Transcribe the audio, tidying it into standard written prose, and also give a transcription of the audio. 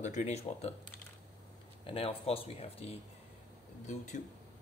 The drainage water. And then of course we have the blue tube.